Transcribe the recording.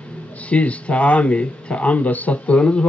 Siz taami, taamla sattığınız.